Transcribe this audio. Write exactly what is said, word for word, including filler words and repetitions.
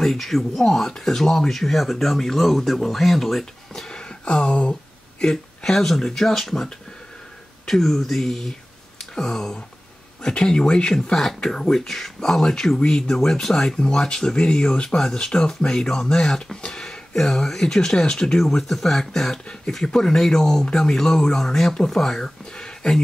You want, as long as you have a dummy load that will handle it. Uh, it has an adjustment to the uh, attenuation factor, which I'll let you read the website and watch the videos by the Stuffmade on that. Uh, it just has to do with the fact that if you put an eight ohm dummy load on an amplifier and